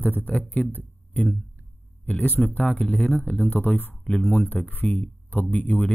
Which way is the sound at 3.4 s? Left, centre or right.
Left.